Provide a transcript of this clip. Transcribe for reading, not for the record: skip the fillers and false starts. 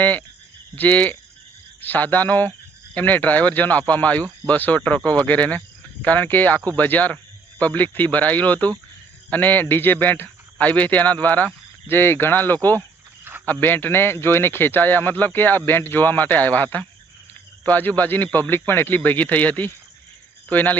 જે સાધનો એમને ડ્રાઈવરજનો આપવામાં આવ્યું, બસો, ટ્રકો વગેરેને, કારણ કે આખું બજાર પબ્લિકથી ભરાયેલું હતું અને ડીજે બેન્ડ આવી હતી. એના દ્વારા જે ઘણા લોકો આ બેન્ડને જોઈને ખેંચાયા, મતલબ કે આ બેન્ડ જોવા માટે આવ્યા હતા. તો આજુબાજુની પબ્લિક પણ એટલી ભેગી થઈ હતી, તો એના.